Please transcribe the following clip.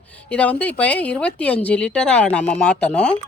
இதை வந்து இப்போ 25 லிட்டராக நம்ம மாற்றணும்.